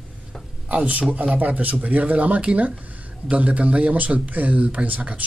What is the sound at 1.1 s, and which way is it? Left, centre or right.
Speech, right.